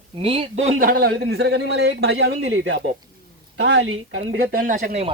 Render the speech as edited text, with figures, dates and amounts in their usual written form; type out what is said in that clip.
मी दोन झाडं लावली तर निसर्गाने मला एक भाजी आणून दिली इथे आपोआप. का आली? कारण मी ते तणनाशक नाही.